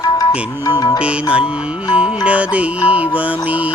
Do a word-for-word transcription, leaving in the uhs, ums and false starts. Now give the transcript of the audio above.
എന്റെ നല്ല ദൈവമേ.